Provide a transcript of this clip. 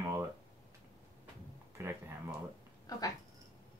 Wallet. Protect the hand wallet. Okay.